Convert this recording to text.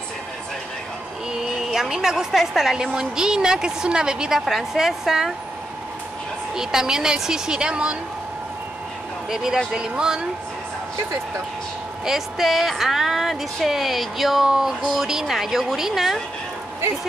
Y a mí me gusta esta, la lemongina, que es una bebida francesa. Y también el shishi lemon, bebidas de limón. ¿Qué es esto? Dice yogurina, yogurina. Dice.